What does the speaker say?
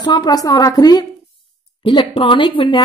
10वां प्रश्न और आखिरी, इलेक्ट्रॉनिक